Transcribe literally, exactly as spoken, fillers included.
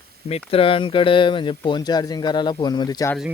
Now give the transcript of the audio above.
मित्रांकडे म्हणजे phone charging करायला, फोनमध्ये चार्जिंग.